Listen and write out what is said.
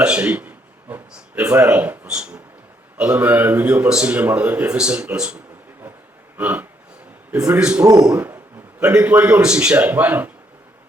ಐತಿ. FIR ಆಗಬೇಕು first. ಅದನ್ನು ವಿಡಿಯೋ ಪರಿಶೀಲನೆ ಮಾಡೋದಕ್ಕೆ FSL ಕಳಿಸ್ಬೇಕು. ಹಾಂ, if it is proved, ಖಂಡಿತವಾಗಿ ಅವ್ರಿಗೆ ಶಿಕ್ಷೆ ಆಗುತ್ತೆ. Why not?